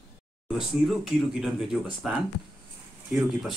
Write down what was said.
Ka sngi ruh ki ruh ki don kajuh ka stand. Ki ruh ki.